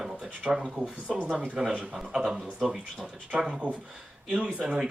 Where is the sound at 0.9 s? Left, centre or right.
Right.